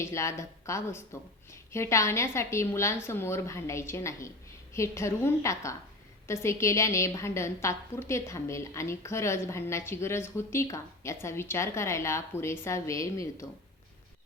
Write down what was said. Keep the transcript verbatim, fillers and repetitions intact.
ला धक्का बसतो. हे टाळण्यासाठी मुलांसमोर भांडायचे नाही हे ठरवून टाका. तसे केल्याने भांडण तात्पुरते थांबेल आणि खरंच भांडणाची गरज होती का याचा विचार करायला पुरेसा वेळ मिळतो.